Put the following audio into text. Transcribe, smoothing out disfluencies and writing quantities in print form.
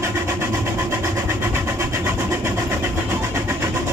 (no speech)